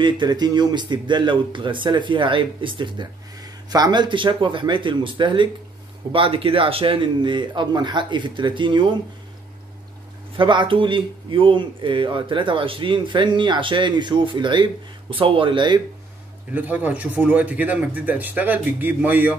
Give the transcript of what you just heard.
ال 30 يوم استبدال لو الغسالة فيها عيب استخدام. فعملت شكوى في حماية المستهلك، وبعد كده عشان ان اضمن حقي في ال 30 يوم فبعتوا لي يوم 23 فني عشان يشوف العيب وصور العيب اللي حضراتكم هتشوفوه دلوقتي كده. اما بتبدا تشتغل بتجيب مية.